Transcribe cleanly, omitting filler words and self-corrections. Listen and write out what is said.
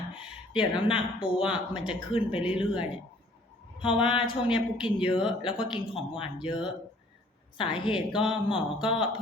เดี๋ยวน้ำหนักปูอ่ะมันจะขึ้นไปเรื่อยๆ เพราะว่าช่วงนี้ปูกินเยอะแล้วก็กินของหวานเยอะ สาเหตุก็หมอก็